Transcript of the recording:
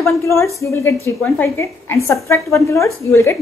1 kHz, you will get 3.5K, and subtract 1 kHz, you will get